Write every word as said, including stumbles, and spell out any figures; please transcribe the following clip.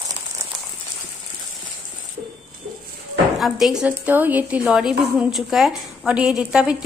आप देख सकते हो ये तिलौरी भी भून चुका है और ये जितना भी।